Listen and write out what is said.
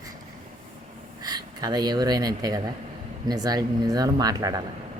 కదా. ఎవరైనా అంతే కదా, నిజాలు నిజాలు మాట్లాడాలి.